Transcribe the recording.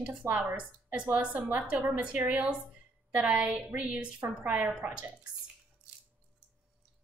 To flowers, as well as some leftover materials that I reused from prior projects.